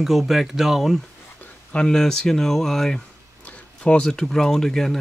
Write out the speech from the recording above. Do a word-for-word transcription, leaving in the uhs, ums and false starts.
Go back down unless, you know, I force it to ground again.